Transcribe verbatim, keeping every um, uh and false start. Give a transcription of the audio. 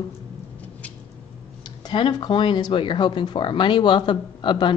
Ten of coin is what you're hoping for. Money, wealth, ab- abundance.